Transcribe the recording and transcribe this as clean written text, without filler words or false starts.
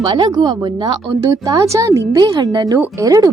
ಮಲಗುವ ಮುನ್ನ ಒಂದು ತಾಜಾ ನಿಂಬೆಹಣ್ಣನ್ನು 2